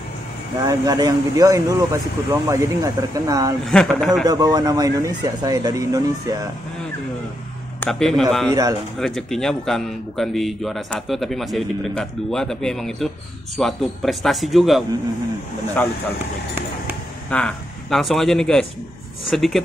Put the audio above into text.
Nggak ada yang videoin dulu pas ikut lomba, jadi nggak terkenal. Padahal udah bawa nama Indonesia, saya dari Indonesia. Aduh. Tapi memang viral. Rezekinya bukan di juara satu, tapi masih di peringkat dua. Tapi emang itu suatu prestasi juga. Benar. Salut salut buat kita. Nah, langsung aja nih guys, sedikit.